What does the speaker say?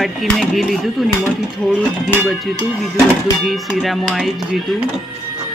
વાટકી મેં ઘી લીધું હતું ને એમાંથી થોડું જ ઘી બચ્યું હતું, બીજું બધું ઘી શીરામાં આવી જ ગયું હતું.